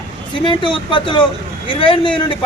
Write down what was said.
Cement ఉత్పత్తులు 28 నుండి.